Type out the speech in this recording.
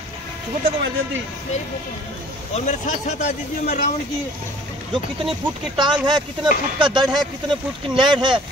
चुप देखो मैं जल्दी और मेरे साथ साथ आ दीजिए। मैं रावण की जो कितनी फुट की टांग है, कितने फुट का दड़ है, कितने फुट की नैड़ है।